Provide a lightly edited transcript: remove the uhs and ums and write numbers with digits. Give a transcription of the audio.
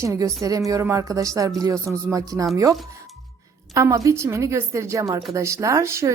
Gösteremiyorum arkadaşlar, biliyorsunuz makinam yok. Ama biçimini göstereceğim arkadaşlar. Şöyle.